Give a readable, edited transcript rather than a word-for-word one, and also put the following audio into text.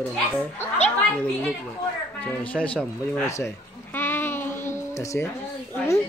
Okay? You look like. So say something. What do you want to say? Hi. That's it?